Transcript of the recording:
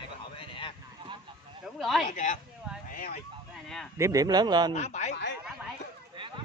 Đúng rồi. Điểm điểm lớn lên. 8-7.